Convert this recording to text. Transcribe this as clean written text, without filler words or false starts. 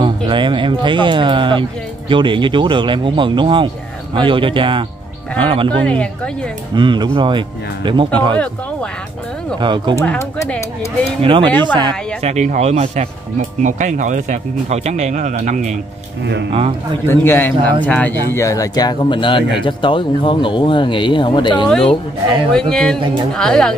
Là em thấy vô điện cho chú được là em cũng mừng đúng không? Nó vô cho cha. Đó là mạnh quân. Có gì? Ừ đúng rồi. Để mốt thờ có quạt nữa ngủ thờ cúng. Không có đèn gì đi. Như nó mà đi sạc điện thoại mà sạc một cái điện thoại sạc điện thoại trắng đen đó là 5.000. Đó. Tính ra em làm xa vậy giờ là cha của mình nên thì chắc tối cũng khó ngủ, nghĩ không có điện đuốc. Nghe ở gần.